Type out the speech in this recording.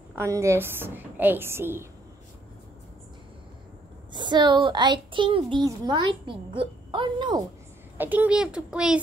on this AC. So I think these might be good. Oh no, I think we have to place